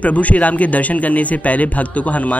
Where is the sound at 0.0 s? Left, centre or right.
Left.